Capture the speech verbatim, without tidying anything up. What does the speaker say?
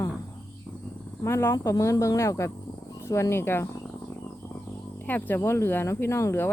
มาลองประเมินเบิ่งแล้วก็ ส่วนนี้ก็ แทบจะบ่เหลือเนาะพี่น้องเหลือ